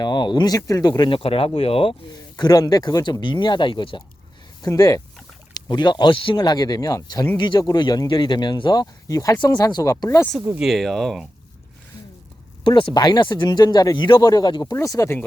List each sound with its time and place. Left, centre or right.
0.0 s speech: left
0.5 s speech: left
4.6 s speech: left
5.5 s speech: left
7.6 s speech: left
9.4 s speech: left
10.6 s speech: centre
12.6 s speech: left
13.9 s speech: left
15.0 s speech: left